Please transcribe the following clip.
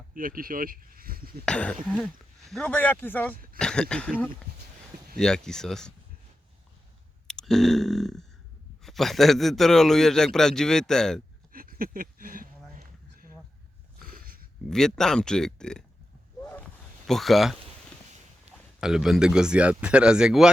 Jakiś oś. Gruby jaki sos? Jaki sos? Pater, ty to rolujesz jak prawdziwy ten. Wietnamczyk, ty. Pocha. Ale będę go zjadł teraz jak ładnie.